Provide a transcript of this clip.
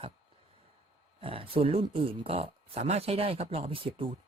ครับ ส่วนรุ่นอื่นก็สามารถใช้ได้ครับ ลองเอาไปเสียบดู